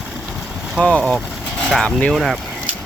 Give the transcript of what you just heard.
ท่อออก 3 นิ้วนะครับ